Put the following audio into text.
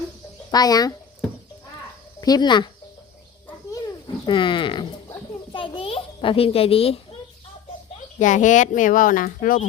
ป้าหยัง พิมพ์นะ ป้าพิมพ์ ป้าพิมพ์ใจดี ป้าพิมพ์ใจดี อย่าเฮ็ดแม่เว้านะล่ม